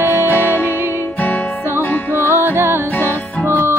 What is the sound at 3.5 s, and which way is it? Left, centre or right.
Music, right.